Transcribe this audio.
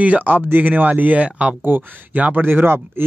चीज़ आप देखने वाली है आपको यहाँ पर देख रहे हो आप।